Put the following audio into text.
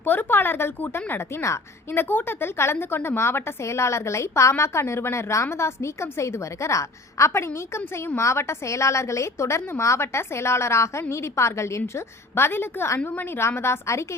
பொறுப்பாளர்கள் கூட்டம் நடத்தினார். இந்த கூட்டத்தில் கலந்து கொண்ட மாவட்ட செயலாளர்களை பாமக நிறுவனர் ராமதாஸ் நீக்கம் செய்து வருகிறார். அப்படி நீக்கம் செய்யும் மாவட்ட செயலாளர்களே தொடர்ந்து மாவட்ட செயலாளராக நீடிப்பார்கள் என்று பதிலுக்கு அன்புமணி ராமதாஸ் அறிக்கை.